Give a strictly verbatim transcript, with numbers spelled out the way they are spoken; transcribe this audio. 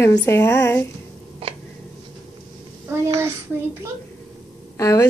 Come say hi. When I was sleeping? I was.